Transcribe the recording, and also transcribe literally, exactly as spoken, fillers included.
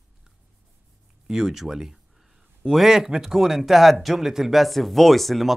Usually. وهيك بتكون انتهت جملة ال passive voice اللي.